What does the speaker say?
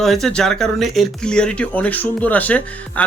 হয়েছে, যার কারণে এর ক্লিয়ারিটি অনেক সুন্দর আসে। আর